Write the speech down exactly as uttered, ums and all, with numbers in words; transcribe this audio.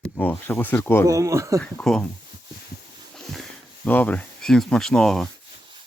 О, ще по сиркові. Кому. Кому. Добре, всім смачного.